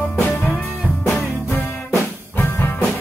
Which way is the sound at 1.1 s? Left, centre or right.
Left.